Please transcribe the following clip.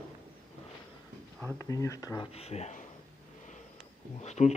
Администрации. Стульчик.